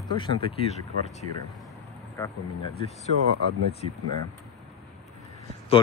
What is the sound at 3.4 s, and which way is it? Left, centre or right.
Speech, right.